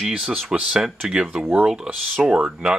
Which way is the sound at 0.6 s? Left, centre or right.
Centre.